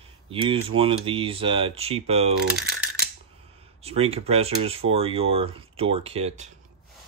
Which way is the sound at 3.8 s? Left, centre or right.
Centre.